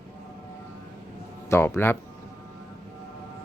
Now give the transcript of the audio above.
ตอบรับ